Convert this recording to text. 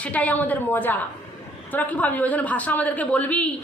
সেটাই আমাদের মজা। তোরা কি ভাববি ওই জন্য ভাষা আমাদেরকে বলবি?